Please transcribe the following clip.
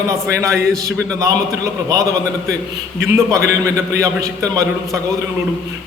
നസറേനായ യേശുവിന്റെ നാമത്തിലുള്ള പ്രഭാത വന്ദനത്തെ ഇന്ന് പകലിലും എന്റെ പ്രിയ അഭിഷിക്തന്മാരോടും സഹോദരങ്ങളോടും.